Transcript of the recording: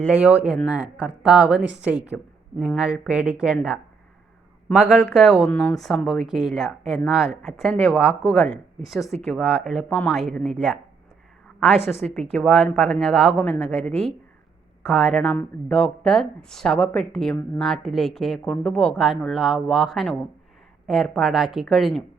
ഇല്ലയോ എന്ന് കർത്താവ് നിശ്ചയിക്കും. നിങ്ങൾ പേടിക്കേണ്ട. മകൾക്ക് ഒന്നും സംഭവിക്കുകയില്ല. എന്നാൽ അച്ഛൻ്റെ വാക്കുകൾ വിശ്വസിക്കുക എളുപ്പമായിരുന്നില്ല. ആശ്വസിപ്പിക്കുവാൻ പറഞ്ഞതാകുമെന്ന് കരുതി. കാരണം ഡോക്ടർ ശവപ്പെട്ടിയും നാട്ടിലേക്ക് കൊണ്ടുപോകാനുള്ള വാഹനവും ഏർപ്പാടാക്കി കഴിഞ്ഞു.